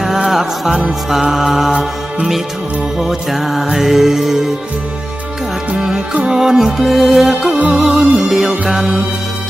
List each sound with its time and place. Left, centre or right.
0.0 s music: centre
3.0 s music: centre
5.7 s music: centre